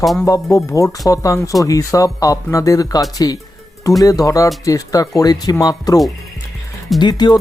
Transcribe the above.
সম্ভাব্য ভোট শতাংশ হিসাব আপনাদের কাছে তুলে ধরার চেষ্টা করেছি মাত্র। দ্বিতীয়।